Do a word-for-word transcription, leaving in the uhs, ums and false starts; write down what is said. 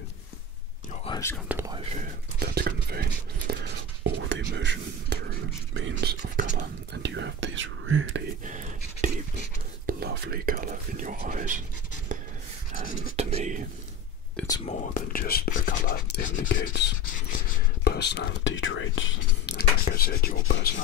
Your eyes come to life here. That's conveying all the emotion through means of colour, and you have these really deep, lovely colour in your eyes. And to me, it's more than just a colour, it indicates personality traits. And like I said, your personality.